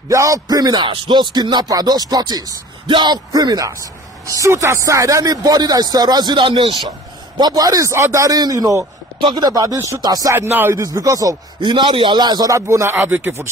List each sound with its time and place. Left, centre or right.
0.1 s speech: right
0.7 s speech: right
2.9 s speech: right
7.3 s speech: right
7.9 s speech: right
9.2 s speech: right
10.3 s speech: right
10.8 s speech: right
11.6 s a man's voice: right
12.5 s speech: right